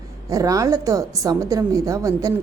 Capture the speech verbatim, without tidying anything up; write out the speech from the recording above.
రాళ్లతో సముద్రం మీద వంతెన.